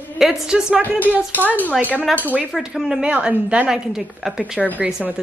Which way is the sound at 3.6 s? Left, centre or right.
Centre.